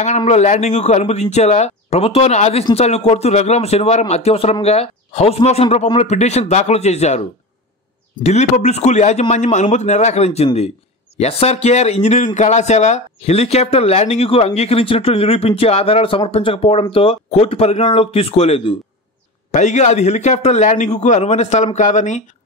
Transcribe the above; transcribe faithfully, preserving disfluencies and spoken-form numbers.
ప్రాంగణంలో ల్యాండింగ్కు అనుమతించేలా ప్రభుత్వాన్ని ఆదేశించాలని కోరుతూ రఘురామ శనివారం అత్యవసరంగా హౌస్ మోషన్ రూపంలో పిటిషన్ దాఖలు చేశారు. ఢిల్లీ పబ్లిక్ స్కూల్ యాజమాన్యం అనుమతి నిరాకరించింది. ఎస్ఆర్కేఆర్ ఇంజనీరింగ్ కళాశాల హెలికాప్టర్ ల్యాండింగ్కు అంగీకరించినట్లు నిరూపించే ఆధారాలు సమర్పించకపోవడంతో కోర్టు పరిగణనలోకి తీసుకోలేదు. పైగా అది హెలికాప్టర్ ల్యాండింగ్కు అనువైన స్థలం కాదని,